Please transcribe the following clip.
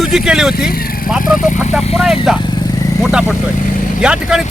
केली होती, मात्र तो खड्डा पुन्हा एकदा मोठा पडतोय या ठिकाणी.